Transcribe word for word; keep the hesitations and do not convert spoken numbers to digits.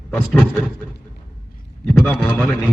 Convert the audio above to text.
First look இப்பதான் முத முதல்ல.